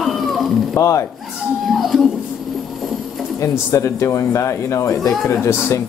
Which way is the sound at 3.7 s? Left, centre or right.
Left.